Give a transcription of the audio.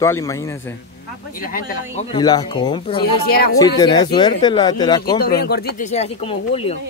Imagínense. Ah, pues y la gente las compra. Y las compra. Si hiciera Julio, si tenés suerte, te las compran. Bien gordito, hiciera así como Julio.